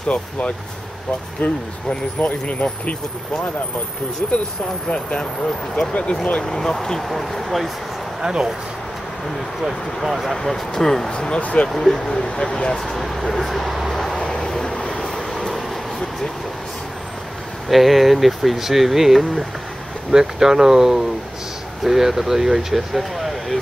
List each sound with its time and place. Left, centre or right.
1.4 s speech: left
4.2 s speech: left
6.2 s speech: left
7.1 s speech: centre
8.2 s speech: centre
10.0 s speech: centre
10.3 s speech: centre; by 11.7 s left
11.7 s speech: centre; by 12.7 s left
12.7 s speech: centre
13.9 s vehicle: centre
17.6 s speech: centre